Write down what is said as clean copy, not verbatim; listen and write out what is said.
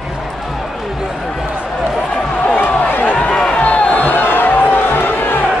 What are we doing here, guys?